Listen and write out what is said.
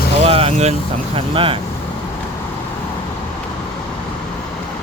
เพราะว่าเงินสำคัญมาก